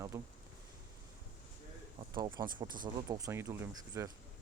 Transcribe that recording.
Oynadım. Hatta ofansif orta sahada 97 oluyormuş, güzel.